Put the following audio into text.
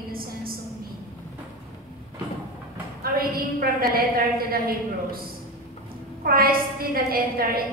A sense of meaning. A reading from the letter to the Hebrews. Christ did not enter.